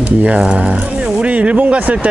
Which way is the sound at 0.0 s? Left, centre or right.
Right.